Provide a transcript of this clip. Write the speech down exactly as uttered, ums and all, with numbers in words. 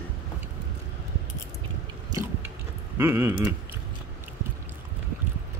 うんうんうん。